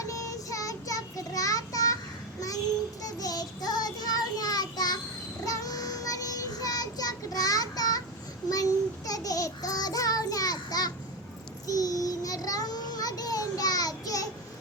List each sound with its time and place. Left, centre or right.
0.0 s child singing: left
3.0 s child singing: left
5.5 s child singing: left